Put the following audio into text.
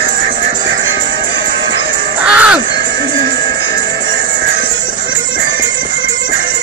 Ah!